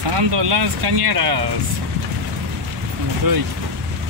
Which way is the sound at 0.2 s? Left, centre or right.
Right.